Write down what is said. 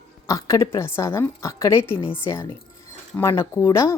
అక్కడి ప్రసాదం అక్కడే తినేసేయాలి. మన కూడా.